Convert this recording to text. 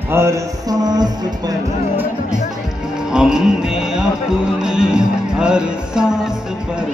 हर सांस पर, हमने अपनी हर सांस पर।